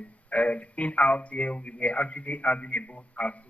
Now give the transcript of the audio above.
Being out here, we were actually having a boat.